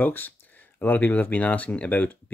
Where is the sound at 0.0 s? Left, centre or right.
Left.